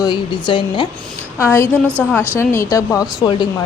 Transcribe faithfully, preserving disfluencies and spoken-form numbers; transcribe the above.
ಈ ಡಿಸೈನ್ನೇ. ಇದನ್ನು ಸಹ ಅಷ್ಟೇ ನೀಟಾಗಿ ಬಾಕ್ಸ್ ಫೋಲ್ಡಿಂಗ್ ಮಾಡಿ.